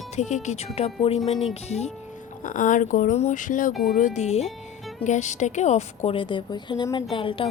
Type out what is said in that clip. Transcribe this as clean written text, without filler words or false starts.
থেকে কিছুটা পরিমাণে ঘি আর গরম মশলা গুঁড়ো দিয়ে গ্যাসটাকে অফ করে দেবো। এখানে আমার ডালটা।